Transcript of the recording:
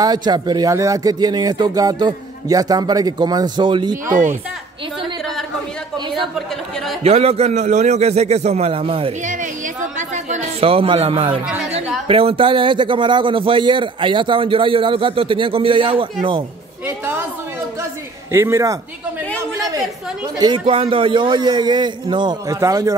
Pero ya la edad que tienen estos gatos, ya están para que coman solitos. No les quiero dar comida porque los quiero dejar. Yo lo único que sé es que sos mala madre. Y eso pasa cuando... Sos mala madre. Preguntarle a este camarada cuando fue ayer, allá estaban llorando, llorando, los gatos tenían comida y agua. No. Estaban subidos casi. Y mira. Y cuando yo llegué, no, estaban llorando.